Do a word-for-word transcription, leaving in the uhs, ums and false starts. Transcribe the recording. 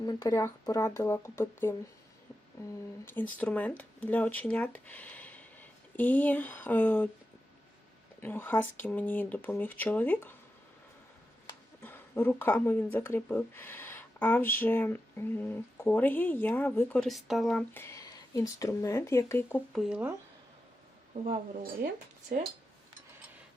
Коментарях порадила купити інструмент для оченят. І е, хаски мені допоміг чоловік, руками він закріпив. А вже коргі я використала інструмент, який купила в Аврорі. Це